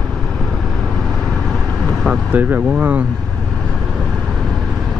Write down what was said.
Opa, teve alguma.